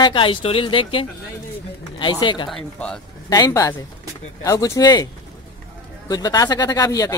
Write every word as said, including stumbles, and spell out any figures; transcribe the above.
का स्टोरी देख के ऐसे का time pass. Time pass है। और कुछ है, कुछ बता सकता था का भैया?